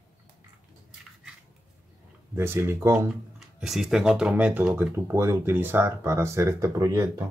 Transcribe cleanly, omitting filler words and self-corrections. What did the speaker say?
De silicón. Existen otros métodos que tú puedes utilizar para hacer este proyecto.